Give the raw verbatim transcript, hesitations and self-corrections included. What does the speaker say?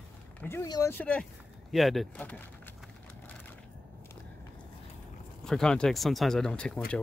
Did you eat lunch today? Yeah, I did. Okay. For context, sometimes I don't take lunch at work.